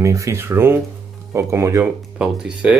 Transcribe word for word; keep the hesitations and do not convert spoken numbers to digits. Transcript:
Mi fish room, o como yo bauticé.